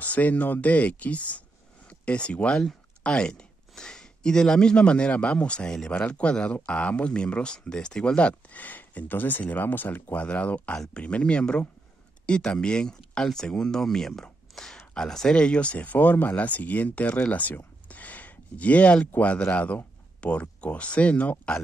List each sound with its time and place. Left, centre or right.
0.0 s speech: left
17.8 s a sound: left
19.1 s speech: left